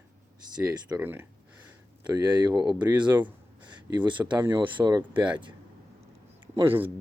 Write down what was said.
З цієї сторони. То я його обрізав, і висота в нього 45. Може, в